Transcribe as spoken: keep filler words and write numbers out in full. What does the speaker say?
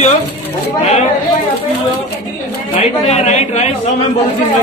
Right में, right right. Sir ma'am.